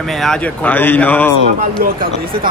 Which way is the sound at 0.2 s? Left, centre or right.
Centre.